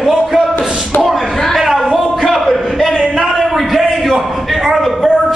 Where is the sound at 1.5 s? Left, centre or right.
Centre.